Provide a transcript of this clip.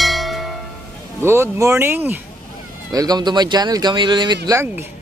Good morning! Welcome to my channel, Camilo Limit Vlog.